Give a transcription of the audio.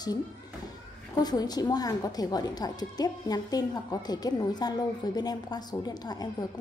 Cô chú anh chị mua hàng có thể gọi điện thoại trực tiếp, nhắn tin hoặc có thể kết nối Zalo với bên em qua số điện thoại em vừa cung.